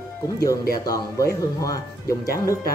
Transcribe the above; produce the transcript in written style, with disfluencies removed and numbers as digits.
Cúng dường Địa Tạng với hương hoa, dùng chén nước.